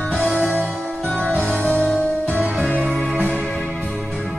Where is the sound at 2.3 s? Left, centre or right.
Left.